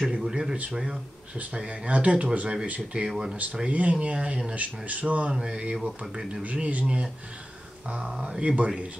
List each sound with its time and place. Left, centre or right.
0.1 s speech: centre
3.1 s speech: centre
3.7 s speech: right
5.3 s speech: centre
6.4 s speech: right